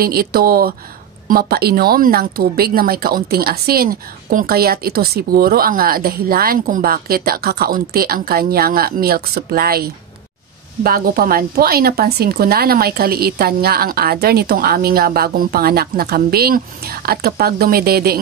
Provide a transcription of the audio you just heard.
Ito mapainom ng tubig na may kaunting asin, kung kaya't ito siguro ang dahilan kung bakit kakaunti ang kanyang milk supply. Bago pa man po ay napansin ko na na may kaliitan nga ang udder nitong aming bagong panganak na kambing, at kapag dumedede.